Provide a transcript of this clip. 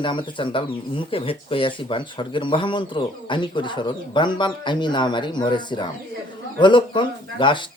নামেতে চান্ডাল, মুখে ভেদ কইয়াছি বান, স্বর্গের মহামন্ত্র আমি করি স্মরণ, বান বান আমি না মারি মরেছি রাম। অলক্ষণ গাছ।